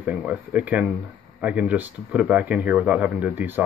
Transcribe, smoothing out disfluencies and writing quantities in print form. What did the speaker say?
With. I can just put it back in here without having to desolder.